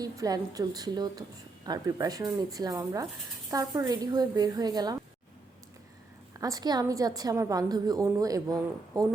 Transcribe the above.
Plan চলছিল আর প্রিপারেশনও নিচ্ছিলাম আমরা। তারপর রেডি হয়ে বের হয়ে গেলাম। আজকে আমি যাচ্ছি আমার বান্ধবী অনু এবং অনু।